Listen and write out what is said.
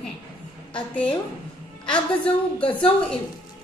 हैं। अतएव अगजौ गजौ इव।